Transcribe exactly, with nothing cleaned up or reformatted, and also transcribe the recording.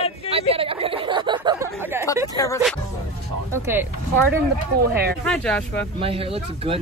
I'm kidding, I'm kidding. Okay. Okay, pardon the pool hair. Hi, Joshua. My hair looks good.